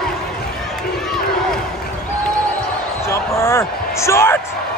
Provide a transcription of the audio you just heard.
Jumper, short!